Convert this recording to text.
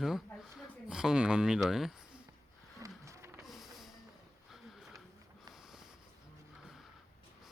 확 납니다.